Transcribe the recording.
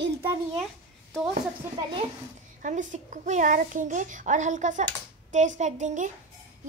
हिलता नहीं है। तो सबसे पहले हम इस सिक्कों को यहाँ रखेंगे और हल्का सा तेज़ फेंक देंगे।